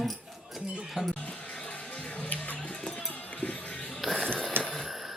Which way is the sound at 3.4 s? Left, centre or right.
Left.